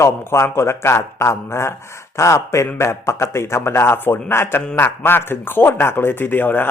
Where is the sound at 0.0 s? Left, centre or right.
Left.